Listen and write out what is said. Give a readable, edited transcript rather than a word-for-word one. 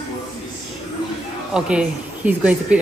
Okay, he's going to put